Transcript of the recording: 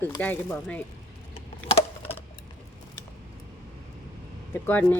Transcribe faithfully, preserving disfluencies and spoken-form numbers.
ตึกได้จะบอกให้ แต่ก่อนเนี่ย